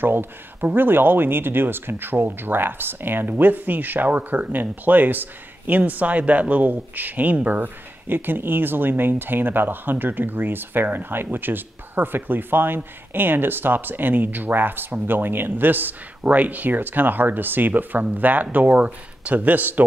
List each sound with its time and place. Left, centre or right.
0.0 s speech: right